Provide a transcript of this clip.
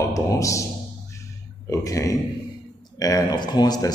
Outdoors. Okay, and of course there's